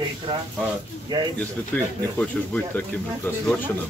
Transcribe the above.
А если ты не хочешь быть таким же просроченным,